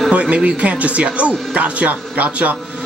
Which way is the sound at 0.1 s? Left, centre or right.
Right.